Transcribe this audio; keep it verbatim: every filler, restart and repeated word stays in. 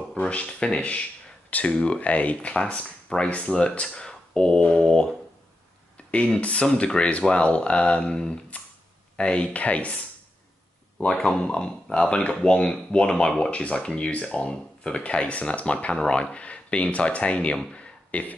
Brushed finish to a clasp bracelet, or in some degree as well, um, a case. Like I'm, I'm, I've only got one, one of my watches I can use it on for the case, and that's my Panerai. Being titanium, if